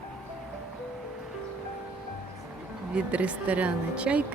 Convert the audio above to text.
Від ресторану «Чайка».